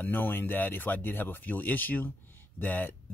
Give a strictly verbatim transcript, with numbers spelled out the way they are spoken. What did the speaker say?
Knowing that if I did have a fuel issue, that